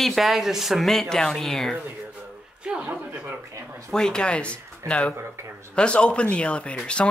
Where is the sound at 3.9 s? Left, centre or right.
Centre.